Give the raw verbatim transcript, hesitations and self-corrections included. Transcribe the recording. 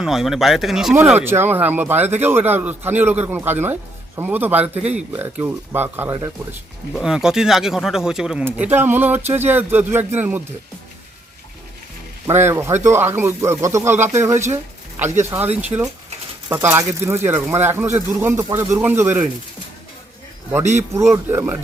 নয়, মানে বাইরে থেকে নিয়ে এসে ফেলা মনে হচ্ছে আমার, হ্যাঁ, বাইরে থেকেও, এটা স্থানীয় লোকের কোনো কাজ নয়, সম্ভবত বাইরে থেকেই আহ, কেউ বা কারা এটা করেছে। আহ, কতদিন আগে ঘটনাটা হয়েছে বলে মনে করছেন? এটা মনে হচ্ছে যে দু- দু একদিনের মধ্যে, মানে হয়তো আগ- গতকাল রাতে হয়েছে, আজকে সারাদিন ছিল, বা তার আগের দিন হয়েছে, এরকম। মানে এখনও সে দুর্গন্ধ, পচা দুর্গন্ধ বেরোয়নি, বডি পুরো।